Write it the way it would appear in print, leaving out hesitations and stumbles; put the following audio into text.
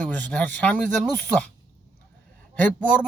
বিশ্বাস নেই। আর স্বামী যে লুচ্চা, সেই।